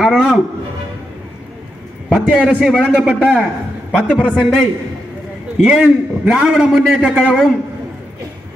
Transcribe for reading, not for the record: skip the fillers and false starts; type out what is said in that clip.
காரணம், மத்திய அரசு வழங்கப்பட்ட 10% ஏன் திராவிட முன்னேற்ற கழகம்?